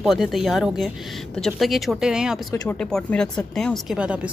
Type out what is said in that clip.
पौधे तैयार हो गए हैं। तो जब तक ये छोटे रहें आप इसको छोटे पॉट में रख सकते हैं, उसके बाद आप।